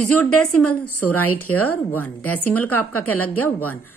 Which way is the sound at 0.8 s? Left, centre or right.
Left.